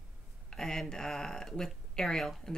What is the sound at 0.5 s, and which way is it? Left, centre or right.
Speech, centre.